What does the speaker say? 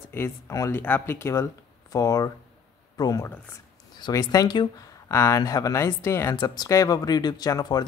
Is only applicable for Pro models. So guys, thank you and have a nice day, and subscribe our YouTube channel for the